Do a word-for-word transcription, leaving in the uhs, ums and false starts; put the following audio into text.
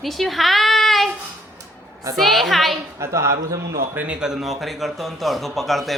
Nishi, hi, સે હાય. આ તો સારું છે, હું નોકરી નહીં કરતો. નોકરી કરતો ને તો અડધો પગાર તો.